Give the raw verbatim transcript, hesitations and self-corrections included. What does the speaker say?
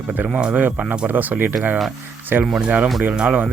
இப்போ திரும்ப வந்து பண்ண போகிறதா சொல்லிட்டு இருக்காங்க. சேல் முடிஞ்சாலும் முடியலனாலும் வந்து.